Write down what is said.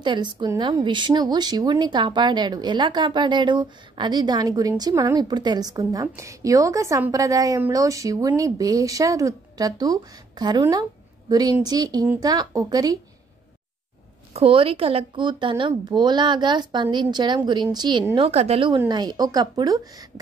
తెలుసుకుందాం. విష్ణువు శివుణ్ణి కాపాడాడు. ఎలా కాపాడాడు అది దాని గురించి మనం ఇప్పుడు తెలుసుకుందాం. యోగ సంప్రదాయంలో శివుని భేషరతు కరుణ గురించి ఇంకా ఒకరి కోరికలకు తన బోలాగా స్పందించడం గురించి ఎన్నో కథలు ఉన్నాయి. ఒకప్పుడు.